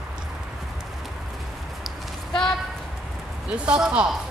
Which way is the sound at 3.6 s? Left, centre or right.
Centre.